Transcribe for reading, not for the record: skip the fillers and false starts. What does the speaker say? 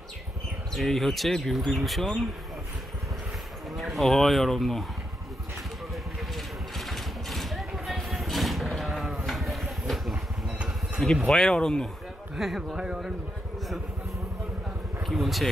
এই হচ্ছে বিভূতিভূষণ অভয়ারণ্য। নাকি ভয়ের অরণ্য? ভয়ের অরণ্য। কি বলছে?